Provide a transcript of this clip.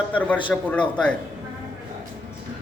वर्ष पूर्ण होत आहेत.